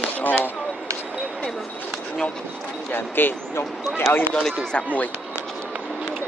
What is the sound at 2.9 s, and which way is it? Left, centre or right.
Speech, left.